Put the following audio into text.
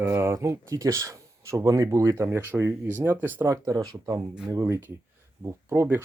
Ну, тільки ж, щоб вони були там, якщо і зняти з трактора, щоб там невеликий був пробіг.